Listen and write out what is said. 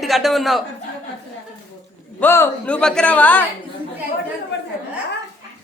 అడ్డం ఉన్నావు. ఓ నువ్వు పక్కరావా?